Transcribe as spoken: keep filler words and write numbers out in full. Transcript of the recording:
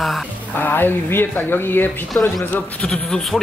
아, 여기 위에 딱 여기에 빛 떨어지면서 부두두두둑 소리.